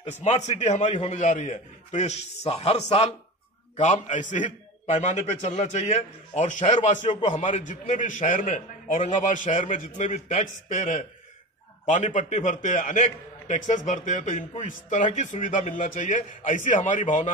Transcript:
Smart city हमारी होने जा रही है, तो ये हर साल काम ऐसे ही पैमाने पे चलना चाहिए। और शहरवासियों को, हमारे जितने भी शहर में, औरंगाबाद शहर में जितने भी टैक्स पेयर है, पानी पट्टी भरते हैं, अनेक टैक्सेस भरते हैं, तो इनको इस तरह की सुविधा मिलना चाहिए, ऐसी हमारी भावना।